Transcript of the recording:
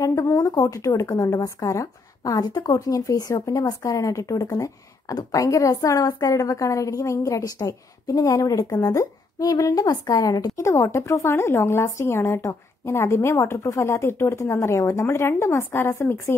2-3 കോട്ടിട്ട് കൊടുക്കുന്നുണ്ട് മസ്കാര. അപ്പോൾ ആദ്യത്തെ കോട്ട് ഞാൻ ഫേസ് ഷോപ്പിന്റെ മസ്കാരയാണ് ഇട്ട് കൊടുക്കുന്നത്. അത് ഭയങ്കര രസമാണ് മസ്കാര ഇടുമ്പോൾ കാണാനായിട്ട്, എനിക്ക് ഭയങ്കരമായിട്ട് ഇഷ്ടമായി. പിന്നെ ഞാനിവിടെ എടുക്കുന്നത് മേബിലിന്റെ മസ്കാരയാണ് കേട്ടോ. ഇത് വാട്ടർ പ്രൂഫാണ്, ലോങ് ലാസ്റ്റിംഗ് ആണ് കേട്ടോ. ഞാൻ ആദ്യമേ വാട്ടർ പ്രൂഫ് അല്ലാത്ത ഇട്ട് കൊടുത്തതെന്നറിയാമോ, നമ്മൾ രണ്ട് മസ്കാരാസ് മിക്സ്.